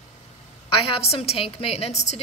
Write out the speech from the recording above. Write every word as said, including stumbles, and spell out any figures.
I have some tank maintenance to do.